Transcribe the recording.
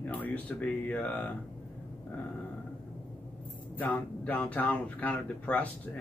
You know, it used to be downtown was kind of depressed.